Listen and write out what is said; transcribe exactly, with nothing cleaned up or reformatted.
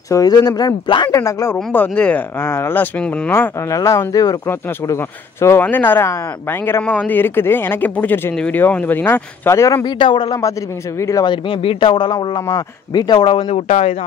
So இது வந்து பார்த்தீங்கன்னா பிளான்ட் அண்டாக்கில் ரொம்ப வந்து நல்லா ஸ்விங் பண்ணணும், நல்லா வந்து ஒரு க்ரோத்னஸ் கொடுக்கும். ஸோ வந்து நிறைய பயங்கரமாக வந்து இருக்குது. எனக்கே பிடிச்சிருச்சு இந்த வீடியோ வந்து பார்த்தீங்கன்னா. ஸோ அதுக்கப்புறம் பீட்டாவோடலாம் பார்த்துருப்பீங்க. ஸோ வீடியோவில் பார்த்துருப்பீங்க, பீட்டாவோடலாம் விடலாமா, பீட்டாவோட வந்து விட்டா எதுவும்.